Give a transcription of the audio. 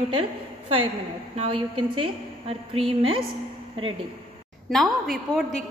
Till 5 minutes. Now you can say our cream is ready. Now we pour the